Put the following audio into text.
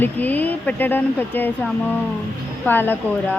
పెట్టడానికి వచ్చేసాము. పాలకూర.